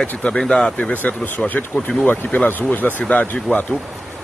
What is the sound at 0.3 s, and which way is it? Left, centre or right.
Speech, centre.